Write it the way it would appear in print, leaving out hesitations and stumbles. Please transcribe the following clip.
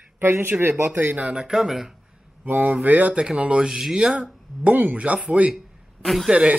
Pra gente ver, bota aí na câmera. Vamos ver a tecnologia. Bum, já foi. Pinterest.